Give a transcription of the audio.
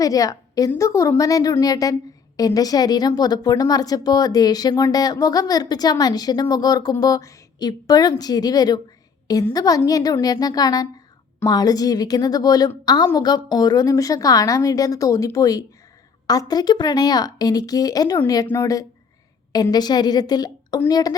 വരിക. എന്ത് കുറുമ്പൻ എന്റെ ഉണ്ണിയേട്ടൻ. എന്റെ ശരീരം പുതപ്പോണ്ട് മറച്ചപ്പോൾ ദേഷ്യം കൊണ്ട് മുഖം വീർപ്പിച്ച ആ മനുഷ്യന്റെ മുഖം ഓർക്കുമ്പോൾ ഇപ്പോഴും ചിരി വരും. എന്ത് ഭംഗി എന്റെ ഉണ്ണിയേട്ടനെ കാണാൻ. മാളു ജീവിക്കുന്നത് പോലും ആ മുഖം ഓരോ നിമിഷം കാണാൻ വേണ്ടിയെന്ന് തോന്നിപ്പോയി. അത്രയ്ക്ക് പ്രണയ എനിക്ക് എന്റെ ഉണ്ണിയേട്ടനോട്. എന്റെ ശരീരത്തിൽ ഉണ്ണിയേട്ടന്റെ.